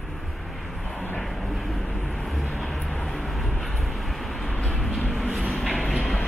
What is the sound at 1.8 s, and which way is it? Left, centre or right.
Vehicle, left.